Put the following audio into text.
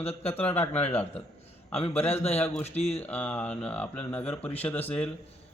म्हणतात, कचरा टाकणारे टाळतात. आम्ही बऱ्याचदा ह्या गोष्टी आपल्या नगर परिषद असेल.